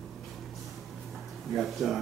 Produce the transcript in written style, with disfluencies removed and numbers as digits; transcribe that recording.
We got